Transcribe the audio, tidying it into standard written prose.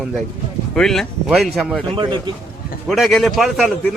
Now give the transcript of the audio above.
होऊन जाईल. होईल ना? होईल 100%. कुठे गेले पळ चालत.